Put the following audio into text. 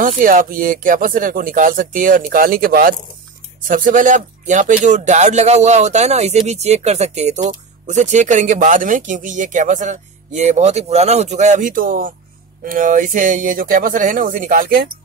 यहाँ से आप ये कैपेसिटर को निकाल सकते हैं और निकालने के बाद सबसे पहले आप यहाँ पे जो डायोड लगा हुआ होता है ना, इसे भी चेक कर सकते हैं। तो उसे चेक करेंगे बाद में, क्योंकि ये कैपेसिटर ये बहुत ही पुराना हो चुका है अभी। तो इसे ये जो कैपेसिटर है ना उसे निकाल के।